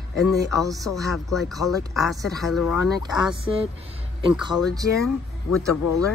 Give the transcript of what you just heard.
And they also have glycolic acid, hyaluronic acid, and collagen with the roller.